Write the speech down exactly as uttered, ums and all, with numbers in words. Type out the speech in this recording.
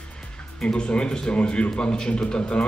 In questo momento stiamo sviluppando centottantanove.